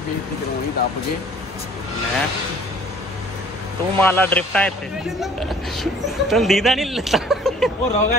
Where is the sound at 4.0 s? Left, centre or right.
Centre.